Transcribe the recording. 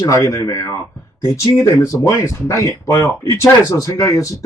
나게 되면 대칭이 되면서 모양이 상당히 예뻐요. 이 차에서 생각했을